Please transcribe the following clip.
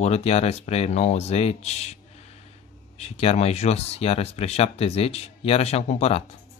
Coborât iarăși spre 90 și chiar mai jos, iarăși spre 70, iarăși am cumpărat.